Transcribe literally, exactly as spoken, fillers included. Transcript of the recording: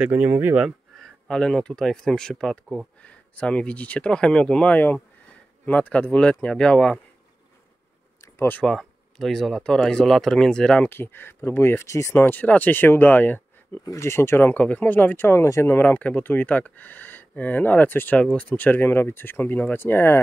Tego nie mówiłem, ale no tutaj w tym przypadku sami widzicie, trochę miodu mają. Matka dwuletnia biała poszła do izolatora. Izolator między ramki próbuje wcisnąć, raczej się udaje. W dziesięcioramkowych można wyciągnąć jedną ramkę, bo tu i tak, no ale coś trzeba było z tym czerwiem robić, coś kombinować. Nie.